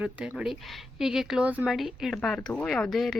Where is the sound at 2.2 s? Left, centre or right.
Centre.